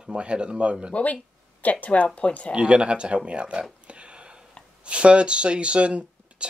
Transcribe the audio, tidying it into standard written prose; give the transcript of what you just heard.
Of my head at the moment. Well, we get to our point it out. You're going to have to help me out there. Third season,